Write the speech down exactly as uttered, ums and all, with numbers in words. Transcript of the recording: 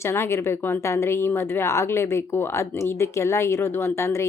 ಚೆನ್ನಾಗಿರಬೇಕು ಅಂತ ಅಂದರೆ ಈ ಮದುವೆ ಆಗಲೇಬೇಕು, ಅದು ಇದಕ್ಕೆಲ್ಲ ಇರೋದು ಅಂತ ಅಂದರೆ.